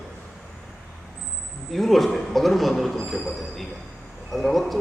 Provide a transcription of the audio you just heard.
ಇವರು ಅಷ್ಟೇ, ಮಗನು ನಿವೃತ್ತ ಮುಖ್ಯೋಪಾಧ್ಯಾಯರು ಈಗ. ಆದರೆ ಅವತ್ತು.